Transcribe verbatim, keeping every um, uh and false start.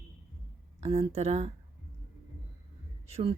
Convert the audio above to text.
ಅನಂತರ ಶುಂಠಿ.